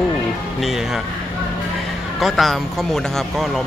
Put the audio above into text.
นี่ฮะ ก็ตามข้อมูลนะครับ ก็เรา